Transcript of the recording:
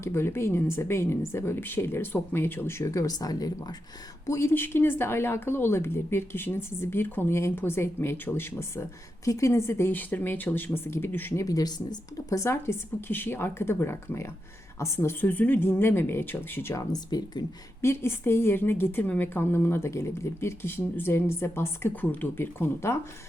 Böyle beyninize böyle bir şeyleri sokmaya çalışıyor, görselleri var. Bu ilişkinizle alakalı olabilir. Bir kişinin sizi bir konuya empoze etmeye çalışması, fikrinizi değiştirmeye çalışması gibi düşünebilirsiniz. Bu da pazartesi bu kişiyi arkada bırakmaya, aslında sözünü dinlememeye çalışacağınız bir gün. Bir isteği yerine getirmemek anlamına da gelebilir. Bir kişinin üzerinize baskı kurduğu bir konuda.